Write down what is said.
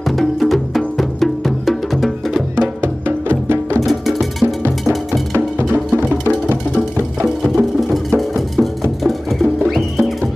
(no speech)